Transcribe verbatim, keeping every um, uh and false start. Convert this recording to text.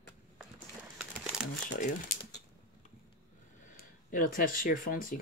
I'll show you. It'll attach to your phone so you